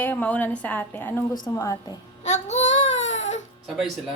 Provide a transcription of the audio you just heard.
Mauna ni sa ate. Anong gusto mo, ate? Ako! Sabay sila.